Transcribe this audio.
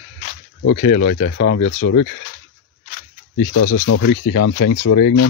Okay, Leute, fahren wir zurück. Nicht, dass es noch richtig anfängt zu regnen.